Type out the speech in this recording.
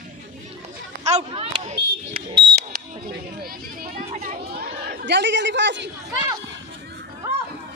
Out. जल्दी जल्दी fast.